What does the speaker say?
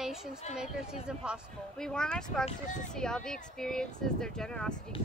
Donations to make our season possible. We want our sponsors to see all the experiences their generosity.